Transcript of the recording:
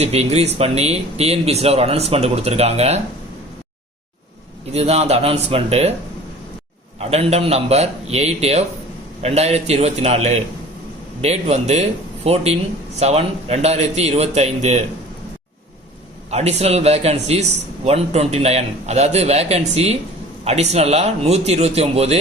இப்போ இன்க்ரீஸ் பண்ணி டிஎன்பிஎஸ்சியில் ஒரு அனௌன்ஸ்மெண்ட் கொடுத்துருக்காங்க. இதுதான் அந்த announcement. Addendum number 8F 2024. Date வந்து 14/7/2025. Additional vacancies 129. அதாவது வேகன்சி அடிஷ்னலாக 129.